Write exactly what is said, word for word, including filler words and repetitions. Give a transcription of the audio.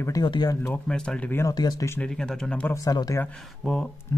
होती है, लोक में सेल डिवीजन होती है, स्टेशनरी के अंदर जो number of cell होते हैं वो।